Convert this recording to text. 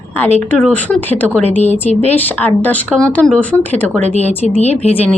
আর একটু রসুন থেতো করে দিয়েছি, বেশ 8-10 মতন রসুন থেতো করে দিয়েছি, দিয়ে ভেজে।